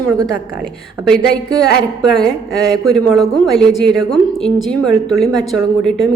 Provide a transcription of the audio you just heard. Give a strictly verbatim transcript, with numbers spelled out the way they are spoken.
മുളക്, തക്കാളി. അപ്പോൾ ഇതേക്ക് അരപ്പാണ്. കുരുമുളകും വലിയ ജീരകവും ഇഞ്ചിയും വെളുത്തുള്ളിയും പച്ചമുളകും കൂടിയിട്ട്.